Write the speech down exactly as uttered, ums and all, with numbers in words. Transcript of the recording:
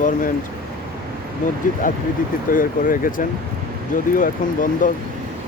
Government মসজিদ আকৃতিতে তৈরি করে রেখেছেন, যদিও এখন বন্ধ।